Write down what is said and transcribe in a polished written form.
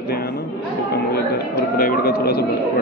हैं ना, वो कम हो जाता है और प्राइवेट का थोड़ा सा।